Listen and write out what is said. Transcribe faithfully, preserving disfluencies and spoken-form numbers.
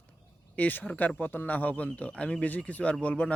এই সরকার পতন না হওয়া পর্যন্ত। আমি বেশি কিছু আর বলবো না।